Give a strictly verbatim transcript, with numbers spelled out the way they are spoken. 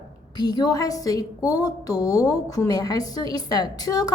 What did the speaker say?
비교할 수 있고 또 구매할 수 있어요. To.